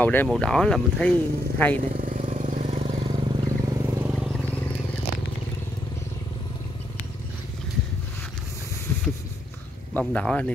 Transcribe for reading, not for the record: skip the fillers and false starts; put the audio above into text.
Màu đây màu đỏ là mình thấy hay nè. Bông đỏ anh em.